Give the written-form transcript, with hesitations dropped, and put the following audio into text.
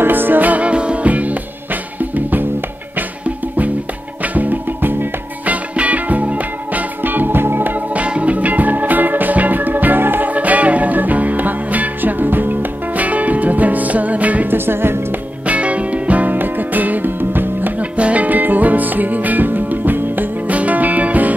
Lo so. Mani che attraversano il deserto, le catene hanno aperto i polsi.